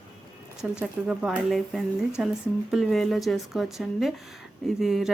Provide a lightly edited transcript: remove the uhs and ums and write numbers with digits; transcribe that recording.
చాలా చక్కగా బాయిల్ అయిపోయింది. చాలా సింపుల్ వేలో చేసుకోవచ్చండి ఇది.